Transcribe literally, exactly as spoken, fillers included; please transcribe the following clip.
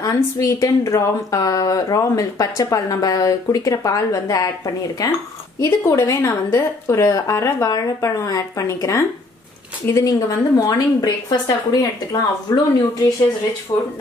Unsweetened raw raw milk, பச்சை பால், நம்ம குடிக்கிற பால் வந்து ஆட் பண்ணியிருக்கேன். இது கூடவே நான் வந்து ஒரு அரை வாழைப்பழம் ஆட் பண்ணிக்கிறேன். இது நீங்கள் வந்து மார்னிங் பிரேக்ஃபாஸ்ட்டாக கூட எடுத்துக்கலாம். அவ்வளோ nutritious rich food.